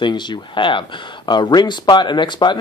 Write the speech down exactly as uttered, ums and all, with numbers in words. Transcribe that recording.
Things you have. Uh, ring spot and X spot.